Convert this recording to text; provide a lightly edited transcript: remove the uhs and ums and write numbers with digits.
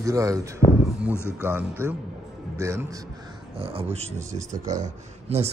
Играют музыканты, бенд. Обычно здесь такая.